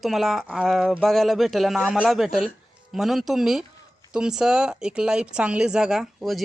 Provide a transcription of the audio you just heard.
तुम्हाला बघायला भेटेल आणि आम्हाला भेटेल. म्हणून तुम्ही तुमचं एक लाईफ चांगली जगा व.